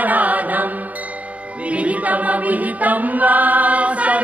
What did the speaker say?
अपराधं विहितमविहितं वा।